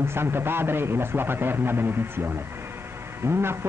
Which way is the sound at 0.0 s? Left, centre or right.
Right.